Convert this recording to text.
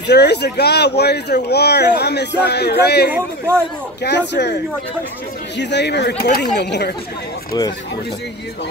There is a God. Why is there war, homicide, rape, cancer? He's not even recording no more. Who is?